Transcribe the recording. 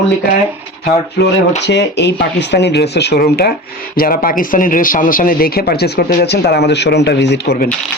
মল্লিকায় third ফ্লোরে হচ্ছে এই পাকিস্তানি ড্রেসের শোরুমটা। যারা পাকিস্তানি ড্রেস সামনাসামনি দেখে পারচেস করতে যাচ্ছেন তারা আমাদের শোরুমটা ভিজিট করবেন।